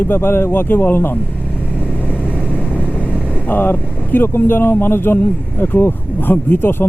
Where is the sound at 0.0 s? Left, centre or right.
Left.